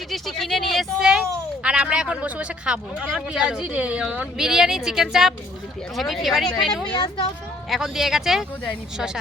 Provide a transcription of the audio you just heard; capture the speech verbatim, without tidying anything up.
টিস্টি কিনে নিয়ে এসছে, আর আমরা এখন বসে বসে খাবো। আমার পেঁয়াজি নেই, আমার বিরিয়ানি, চিকেন চাপ, heavy favourite menu. এখন দিয়ে গেছে শশা।